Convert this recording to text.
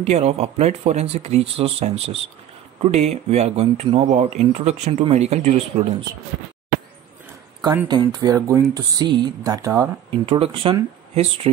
Year of Applied Forensic Research Sciences. Today we are going to know about Introduction to Medical Jurisprudence. Content we are going to see that are Introduction, History.